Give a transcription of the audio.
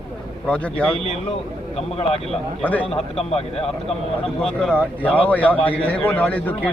Project ಯಾವ ಇಲ್ಲಿ ಎಲ್ಲೂ ಕಂಬಗಳಾಗಿಲ್ಲ. ಕೇವಲ ಒಂದು 10 ಕಂಬ ಆಗಿದೆ. 10 ಕಂಬವನ್ನು ಅದಕ್ಕೋಸ್ಕರ ಯಾವ ಹೇಗೋ ನಾಳಿದ್ದು.